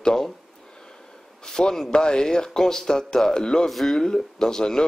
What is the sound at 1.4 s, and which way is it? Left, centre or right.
A man's voice, centre.